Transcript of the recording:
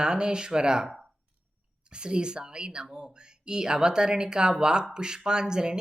జ్ఞానేశ్వర శ్రీ సాయి నమో. ఈ అవతరణిక వాక్ పుష్పాంజలిని.